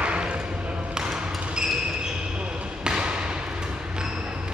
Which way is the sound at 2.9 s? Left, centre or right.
Right.